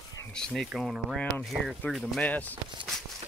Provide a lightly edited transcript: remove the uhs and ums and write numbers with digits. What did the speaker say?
Sneak on around here through the mess.